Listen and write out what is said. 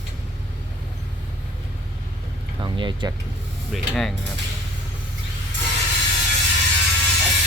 ทางใหญ่จัดเบรกแห้งนะครับ